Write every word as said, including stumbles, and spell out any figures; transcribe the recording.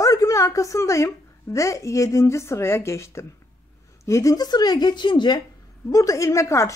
Örgümün arkasındayım ve yedinci sıraya geçtim. yedinci sıraya geçince burada ilmek artışı.